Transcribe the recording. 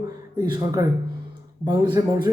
এই সরকারের। বাংলাদেশের মানুষের।